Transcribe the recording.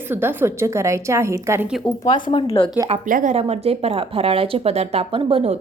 सुद्धा स्वच्छ करायचे आहेत, कारण की उपवास म्हटलं की आपल्या घरामध्ये फराळाचे पदार्थ आपण बनवतो.